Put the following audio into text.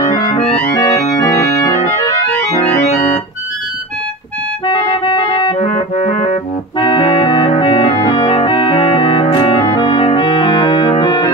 (no speech)